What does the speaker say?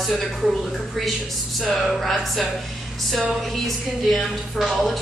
So they're cruel and capricious. So, right, so he's condemned for all